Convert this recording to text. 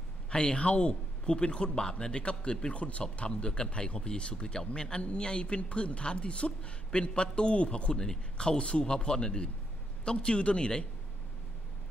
ໃຫ້ເຮົາຜູ້ເປັນຄົນບາບນັ້ນໄດ້ກັບເກີດເປັນຄົນຊອບທຳໂດຍການໄຖ່ຂອງພະເຢຊູຄຣິດເຈົ້າ ແມ່ນອັນໃຫຍ່ ເປັນພື້ນຖານທີ່ສຸດ ເປັນປະຕູພະຄຸນອັນນີ້ເຂົ້າສູ່ພະພອນອັນອື່ນ. ຕ້ອງຈື່ຕົວນີ້ເດ້.